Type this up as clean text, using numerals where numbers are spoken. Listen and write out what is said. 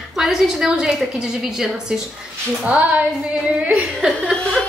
Mas a gente deu um jeito aqui de dividir nossas slime.